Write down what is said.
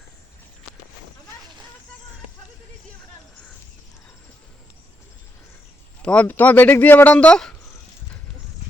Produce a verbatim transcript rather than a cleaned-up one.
তোমার তোমার বেটিক দিয়ে পাঠান তো।